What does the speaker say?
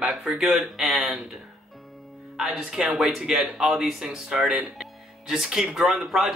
Back for good, and I just can't wait to get all these things started. Just keep growing the project.